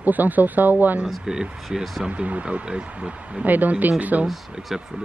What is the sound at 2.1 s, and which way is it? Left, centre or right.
Speech, right.